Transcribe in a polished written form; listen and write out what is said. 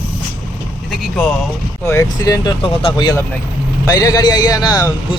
এটা কি কও? অ্যাক্সিডেন্টের তো কথা কইয়া লাভ নাই। বাইরে গাড়ি আইয়া না।